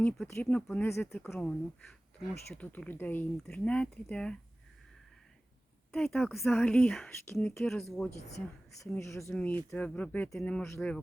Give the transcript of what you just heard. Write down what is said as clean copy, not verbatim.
Мені потрібно понизити крону, тому що тут у людей інтернет іде. Та й так взагалі шкідники розводяться, самі ж розумієте, обробити неможливо.